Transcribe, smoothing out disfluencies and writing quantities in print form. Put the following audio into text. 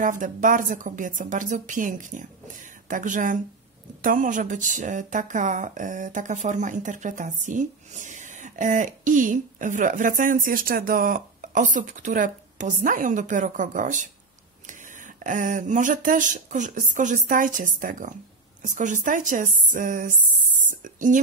Naprawdę bardzo kobieco, bardzo pięknie. Także to może być taka forma interpretacji. I wracając jeszcze do osób, które poznają dopiero kogoś, może też skorzystajcie z tego. Skorzystajcie i nie